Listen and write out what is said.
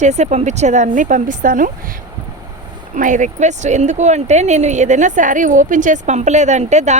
చేసే పంపించేదాన్ని, పంపిస్తాను. My request. ఎందుకు అంటే నేను ఏదైనా శారీ ఓపెన్ చేసి పంపలేదంటే.